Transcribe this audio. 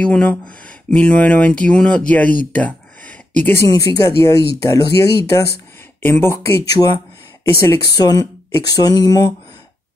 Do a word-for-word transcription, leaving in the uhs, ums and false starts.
Uno, mil novecientos noventa y uno, Diaguita. ¿Y qué significa Diaguita? Los diaguitas, en voz quechua, es el exón, exónimo.